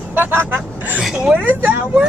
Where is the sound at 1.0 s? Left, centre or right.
Centre.